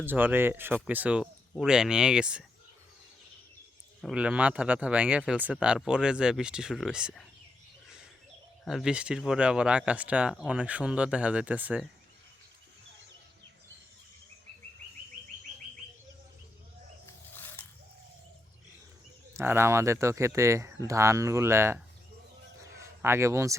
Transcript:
ঝড়ে সব কিছু উড়ে নিয়ে গেছে, ওগুলো মাথা টাথা ভেঙে ফেলছে। তারপরে যে বৃষ্টি শুরু হয়েছে, আর বৃষ্টির পরে আবার আকাশটা অনেক সুন্দর দেখা যাইতেছে। আর আমাদের তো খেতে ধানগুলা আগে বুনছে।